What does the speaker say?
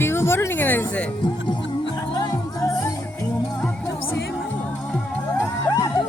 বিহু বৰ ধুনীয়াকে লাগিছে।